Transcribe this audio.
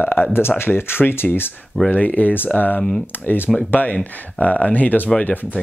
that's actually a treatise, really, is MacBain, and he does very different things.